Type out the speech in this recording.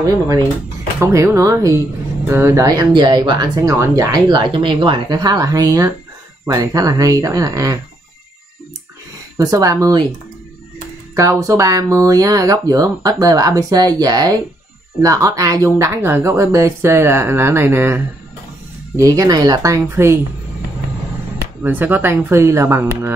Nếu mà bài này không hiểu nữa thì đợi anh về và anh sẽ ngồi anh giải lại cho mấy em. Cái bài này khá là hay á, bài này khá là hay, đáp án là A. Câu số 30. Câu số 30 á, góc giữa SB và ABC dễ, là SA vuông đáy rồi, góc SBC là cái này nè. Vậy cái này là tan phi, mình sẽ có tan phi là bằng.